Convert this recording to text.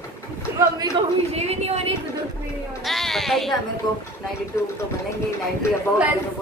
Mummy को खुशी भी नहीं हो रही, दुख भी नहीं हो रहा। पता ही था मेरे को 92 तो बनेंगे, 90 अबव।